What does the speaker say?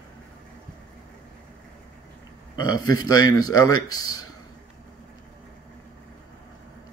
15 is Alex.